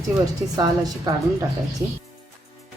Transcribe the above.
वरची साल अशी काढून टाकायची.